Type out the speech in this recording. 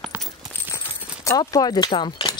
Opa, ode tamo.